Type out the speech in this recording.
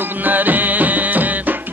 نرے۔